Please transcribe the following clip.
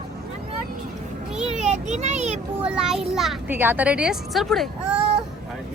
मी ready नाही बोलायला. ठीक आहे, आता रेडी आहेस? चल पुढे.